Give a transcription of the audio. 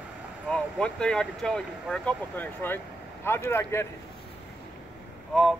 One thing I can tell you, or a couple things, right? How did I get here?